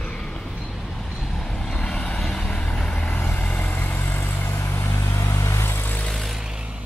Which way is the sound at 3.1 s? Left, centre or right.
Left.